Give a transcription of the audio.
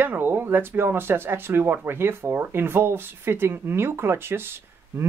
General, let's be honest, that's actually what we're here for, involves fitting new clutches,